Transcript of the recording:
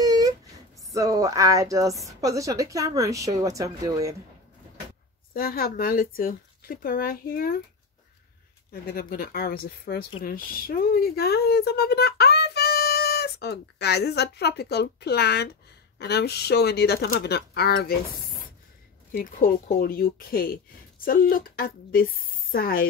So I just position the camera and show you what I'm doing. So I have my little clipper right here. And then I'm going to harvest the first one and show you guys. I'm having a harvest. Oh guys, this is a tropical plant. And I'm showing you that I'm having a harvest in cold, cold UK. So look at this size.